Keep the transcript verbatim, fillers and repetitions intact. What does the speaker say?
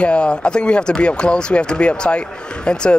Uh, I think we have to be up close. We have to be up tight, and to